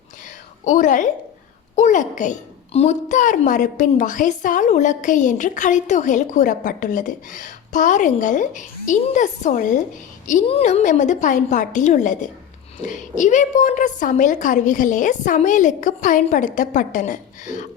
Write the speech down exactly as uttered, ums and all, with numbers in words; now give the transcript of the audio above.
உரல் உலக்கை. முத்தார் மறுப்பின் வகைசால் உலக்கை என்று கலித்தொகையில் கூறப்பட்டுள்ளது. பாருங்கள், இந்த சொல் இன்னும் எமது பயன்பாட்டில் உள்ளது. இவை போன்ற சமையல் கருவிகளே சமையலுக்கு பயன்படுத்தப்பட்டன.